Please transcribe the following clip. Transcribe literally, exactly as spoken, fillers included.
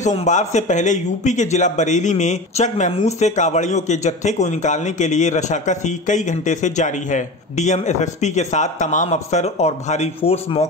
सोमवार से पहले यूपी के जिला बरेली में चक महमूद से कांवड़ियों के जत्थे को निकालने के लिए रसाकसी कई घंटे से जारी है। डीएम एसएसपी के साथ तमाम अफसर और भारी फोर्स।